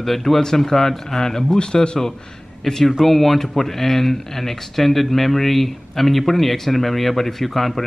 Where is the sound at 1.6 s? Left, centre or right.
Left.